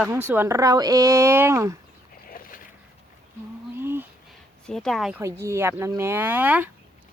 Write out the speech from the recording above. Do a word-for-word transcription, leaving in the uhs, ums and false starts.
ของสวนเราเอง โอ้ย เสียดายข่อยเหยียบนั่นแหม